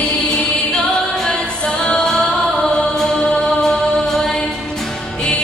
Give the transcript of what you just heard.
Ídolo soy.